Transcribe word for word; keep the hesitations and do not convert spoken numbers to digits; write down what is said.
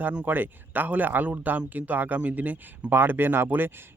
করে, তাহলে আলুর দাম কিন্তু আগামী দিনে বাড়বে না বলে।